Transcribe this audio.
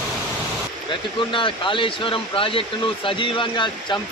బ్రతికున్న కాళేశ్వరం ప్రాజెక్టును సజీవంగా చంపి.